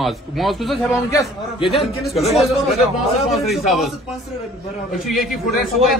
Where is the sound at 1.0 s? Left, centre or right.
Centre.